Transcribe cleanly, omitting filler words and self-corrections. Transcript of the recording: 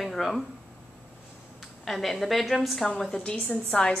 Room. And then the bedrooms come with a decent size